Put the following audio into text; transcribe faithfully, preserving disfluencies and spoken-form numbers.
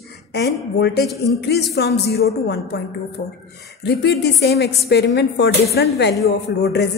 and voltage increased from zero to one point two four. Repeat the same experiment for different value of load resistance.